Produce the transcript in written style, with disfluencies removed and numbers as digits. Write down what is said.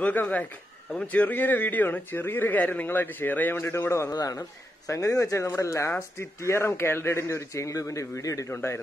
Welcome back. അപ്പം ചെറിയൊരു video ആണ്, ചെറിയൊരു കാര്യം നിങ്ങളായിട്ട് ഷെയർ ചെയ്യാൻ വേണ്ടിയിട്ടും കൂടെ വന്നതാണ്. സംഗതി എന്ന് വെച്ചാൽ നമ്മുടെ ലാസ്റ്റ് TRM കാൽഡേഡിന്റെ ഒരു ചെയിൻ ലൂബിന്റെ വീഡിയോ ഇട്ടിട്ടുണ്ടായിരുന്നു.